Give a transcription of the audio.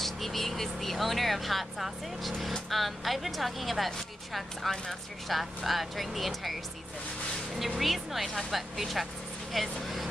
Schliebe, who's the owner of Hot Sausage. I've been talking about food trucks on MasterChef during the entire season. And the reason why I talk about food trucks is because